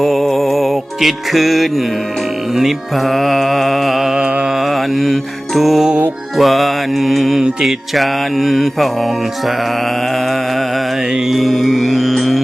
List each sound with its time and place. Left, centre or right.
0.0 s music: centre
2.6 s mantra: centre
4.2 s music: right
4.5 s music: centre
11.3 s music: centre